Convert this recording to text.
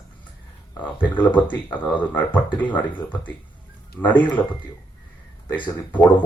பெண்களை பற்றி, அதாவது பர்டிகுலர் நடிகர்களை பற்றி, நடிகர்களை பற்றியோ தயவுசெய்து போடும்.